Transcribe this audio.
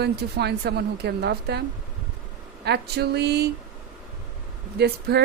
Going to find someone who can love them. Actually, this